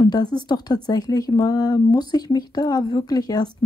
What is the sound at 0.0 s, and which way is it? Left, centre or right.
Speech, centre.